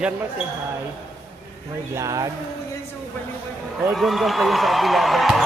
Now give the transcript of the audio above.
John Mark, say hi. My vlog. Oh, doon kayo sa kabila.